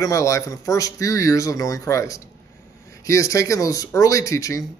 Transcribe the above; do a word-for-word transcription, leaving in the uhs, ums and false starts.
In my life in the first few years of knowing Christ. He has taken those early teaching